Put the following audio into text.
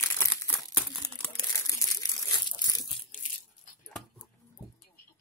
На самом деле, по оценке независимых экспертов, мы не уступаем.